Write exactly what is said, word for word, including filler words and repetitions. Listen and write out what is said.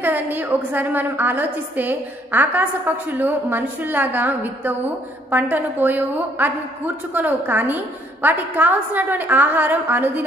కదండి, ఒకసారి మనం ఆలోచిస్తే ఆకాశ పక్షులు మనుషుల్లాగా విత్తవు, పంటను కోయవు, వాటిని కూర్చుకొనవు, కానీ వాటికి కావాల్సినటువంటి ఆహారం అనుదిన.